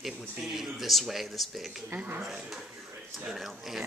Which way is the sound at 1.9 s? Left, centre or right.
Right.